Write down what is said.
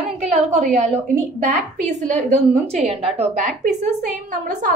നിങ്ങൾക്ക് എല്ലാവർക്കും അറിയാലോ. ഇനി ബാക്ക് പീസിൽ ഇതൊന്നും ചെയ്യണ്ട കേട്ടോ. Back piece same നമ്മൾ